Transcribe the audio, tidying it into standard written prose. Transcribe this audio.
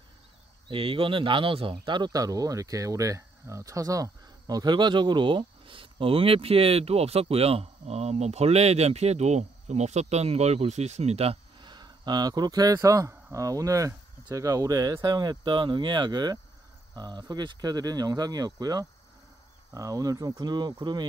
예, 이거는 나눠서 따로따로 이렇게 올해 쳐서 결과적으로 응애 피해도 없었고요. 뭐 벌레에 대한 피해도 좀 없었던 걸 볼 수 있습니다. 그렇게 해서 오늘 제가 올해 사용했던 응애약을 소개시켜 드리는 영상이었고요. 오늘 좀 구름이